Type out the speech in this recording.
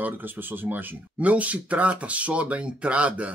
Do que as pessoas imaginam. Não se trata só da entrada